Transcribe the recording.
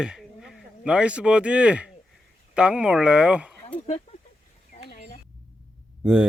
Nice birdie. ตังหมดแล้ว 네.